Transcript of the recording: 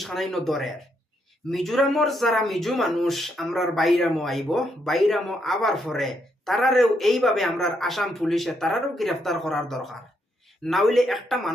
খানাইনো দরের। মিজোরামর যারা মিজো মানুষ আমরার বাইরামো আইব, বাইরামো আবার পরে তারারেও এইভাবে আমরার আসাম পুলিশে তারারও গ্রেফতার করার দরকার। না হইলে একটা।